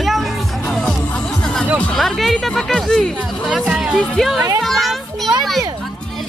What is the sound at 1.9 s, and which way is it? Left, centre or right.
Speech, centre.